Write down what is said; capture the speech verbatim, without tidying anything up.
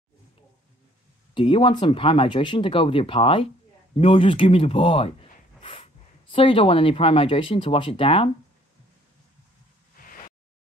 Do you want some Prime Hydration to go with your pie? No, just give me the pie. So you don't want any Prime Hydration to wash it down?